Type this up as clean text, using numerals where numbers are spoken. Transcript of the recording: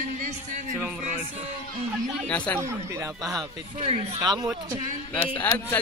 Si Ma'am Ron. Nasaan? Pinapahapit. Kamot. Nasaan? Sa